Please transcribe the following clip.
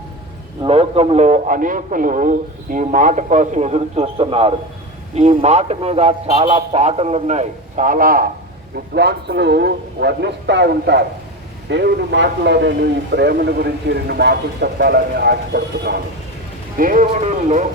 లోకంలో అనేకులు ఈ మాట కోసం ఎదురు చూస్తున్నారు. ఈ మాట మీద చాలా పాటలు ఉన్నాయి, చాలా విద్వాంసులు వర్ణిస్తూ ఉంటారు. దేవుని మాటలో నేను ఈ ప్రేమను గురించి రెండు మాటలు చెప్పాలని ఆశపడుతున్నాను. దేవుడు.